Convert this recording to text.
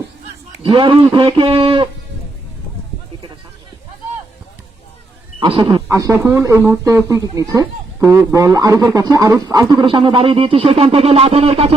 জিয়ারুল থেকে আশরাফুল এই মুহূর্তে ফ্রি কিক নিচ্ছে। তো বল আরিফের কাছে, আরিফ আলতু করে সামনে বাড়িয়ে দিয়েছে, সেখান থেকে লাদেনের কাছে।